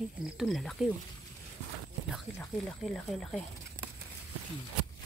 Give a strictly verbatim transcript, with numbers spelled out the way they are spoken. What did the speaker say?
Ito, lalaki oh. Laki, laki, laki, laki, laki. Hmm.